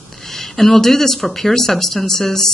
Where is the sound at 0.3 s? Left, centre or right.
Centre.